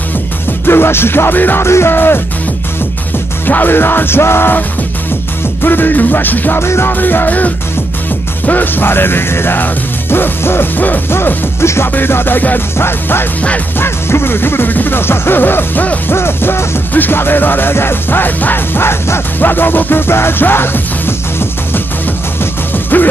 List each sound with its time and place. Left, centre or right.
0.7 s music: left
1.6 s music: left
3.4 s music: left
6.6 s music: left
6.9 s music: left
11.1 s music: left
16.1 s music: left